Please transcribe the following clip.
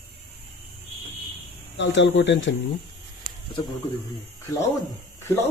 चाल चाल कोई टेंशन नहीं। अच्छा, घर को देखो, खिलाओ खिलाओ।